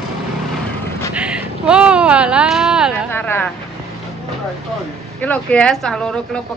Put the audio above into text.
Wow, alah. Acara. Iki lho guys, cah loro ki lho.